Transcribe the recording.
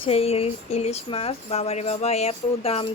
সেই ইলিশ মাছ, বাবারে বাবা এত দাম।